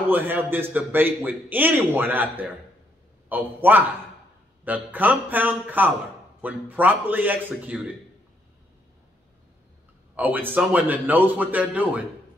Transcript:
Will have this debate with anyone out there of why the compound collar, when properly executed, or with someone that knows what they're doing,